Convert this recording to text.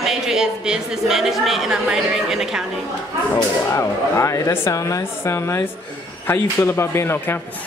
My major is business management and I'm minoring in accounting. Oh, wow. All right, that sounds nice. Sound nice. How you feel about being on campus?